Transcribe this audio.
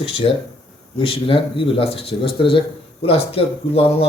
Lastikçiye, bu işi bilen iyi bir lastikçiye gösterecek. Bu lastikler kullanılan.